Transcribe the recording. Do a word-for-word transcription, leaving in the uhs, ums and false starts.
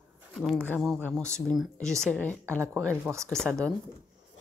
Donc vraiment, vraiment sublime. J'essaierai à l'aquarelle voir ce que ça donne.